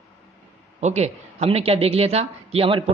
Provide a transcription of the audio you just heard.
Okay, हमने क्या देख लिया था कि हमारे।